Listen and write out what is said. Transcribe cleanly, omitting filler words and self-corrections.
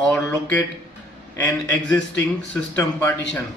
Or locate an existing system partition.